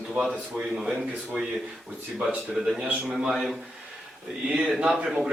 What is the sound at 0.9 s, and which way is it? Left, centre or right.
Speech, centre.